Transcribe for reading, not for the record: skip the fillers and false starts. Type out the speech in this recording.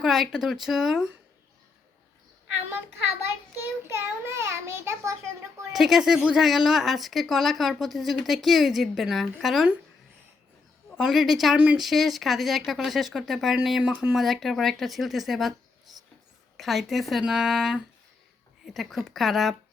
আরেকটা ধরছো। আমার খাবার কেউ কেউ নাই, আমি এটা পছন্দ করে। ঠিক আছে, বোঝা গেল আজকে কলা খাওয়ার প্রতিযোগিতায় কেউই জিতবে না, কারণ অলরেডি 4 মিনিট শেষ। খাদিজা একটা কলা শেষ করতে পারেনি, মোহাম্মদ একটার পর একটা ছিলতেছে বা খাইতেছে না, এটা খুব খারাপ।